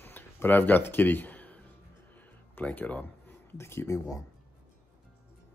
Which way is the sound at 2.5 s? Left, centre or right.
Left.